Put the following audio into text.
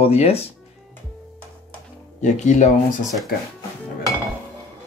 10. Y aquí la vamos a sacar. A ver.